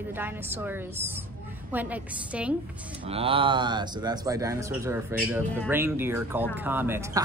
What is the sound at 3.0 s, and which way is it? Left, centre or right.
A woman's voice, centre.